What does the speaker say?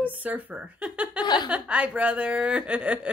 Surfer. Hi, brother.